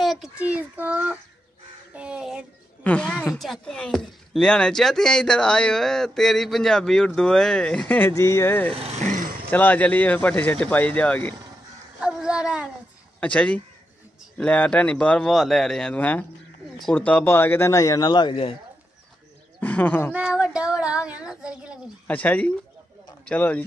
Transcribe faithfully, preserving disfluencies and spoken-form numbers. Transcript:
एक चीज को ले आने चाहते हैं इधर। लियाना चाहते हैं इधर। आए होए, तेरी पंजाबी उर्दू है जी। ओए चला चलिए फिर, पट्ठे शट्ठे पाई जाके। अब जरा है। अच्छा जी, लैट है नहीं बाहर, हवा ले रहे हैं। तू हैं कुर्ता पा के ते नजर ना लग जाए। मैं बड़ा बड़ा आ गया, नजर की लगनी। अच्छा जी, चलो जी।